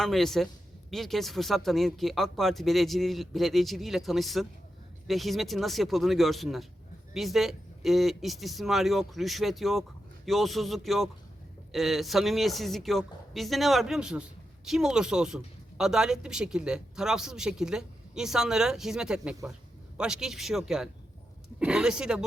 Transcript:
Marmaris'e bir kez fırsat tanıyın ki AK Parti belediyeciliğiyle tanışsın ve hizmetin nasıl yapıldığını görsünler. Bizde istismar yok, rüşvet yok, yolsuzluk yok, samimiyetsizlik yok. Bizde ne var biliyor musunuz? Kim olursa olsun adaletli bir şekilde, tarafsız bir şekilde insanlara hizmet etmek var. Başka hiçbir şey yok yani. Dolayısıyla bu